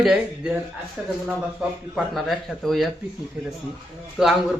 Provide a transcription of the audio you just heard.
দেন আজকে যেমন আমরা সব পার্টনার একসাথে হইয়া পিকনিক খেতেছি। তো আঙ্গুর।